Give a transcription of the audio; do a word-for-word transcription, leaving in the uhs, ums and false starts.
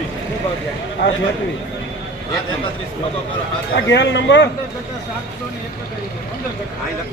આઠ એકવીસ. આ ગેલ નંબર.